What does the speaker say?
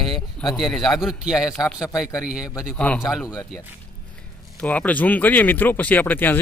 અત્યારે જાગૃત થયા છે, સાફ સફાઈ કરી છે, બધું કામ ચાલુ છે અત્યારે. તો આપણે ઝૂમ કરીએ મિત્રો, પછી આપણે ત્યાં.